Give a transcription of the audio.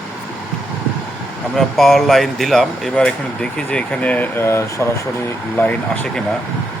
আমরা পাওয়ার লাইন দিলাম। এবার এখানে দেখি যে এখানে সরাসরি লাইন আসে কিনা।